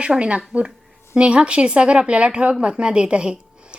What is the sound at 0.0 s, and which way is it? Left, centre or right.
Speech, right.